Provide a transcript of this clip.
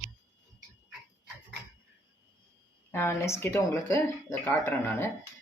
நான் நெசுக்கிட்டு உங்களுக்கு இதை காட்டுறேன் நான்.